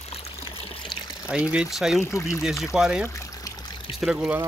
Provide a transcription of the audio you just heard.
Aí em vez de sair um tubinho desse de 40, estrangulando.